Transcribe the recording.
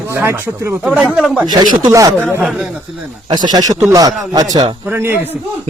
60-70 মতো। 60-70 লাখ। আচ্ছা, 60-70 লাখ। আচ্ছা, ওরা নিয়ে গেছে।